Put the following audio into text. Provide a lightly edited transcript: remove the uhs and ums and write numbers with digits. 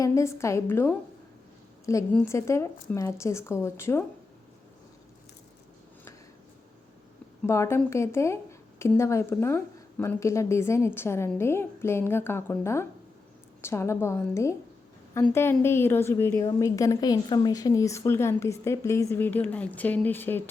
అండి sky blue leggings అయితే match చేసుకోవచ్చు. బాటమ్కి అయితే కింద వైపున మనకి ఇలా డిజైన్ ఇచ్చారండి, ప్లెయిన్గా కాకుండా చాలా బాగుంది. అంతే అండి ఈరోజు వీడియో. మీకు కనుక ఇన్ఫర్మేషన్ యూస్ఫుల్గా అనిపిస్తే please video like చేయండి, షేర్.